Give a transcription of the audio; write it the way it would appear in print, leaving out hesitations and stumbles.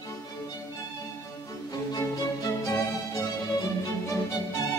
(no speech)